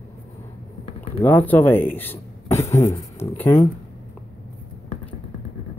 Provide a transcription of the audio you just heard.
Lots of A's. Okay.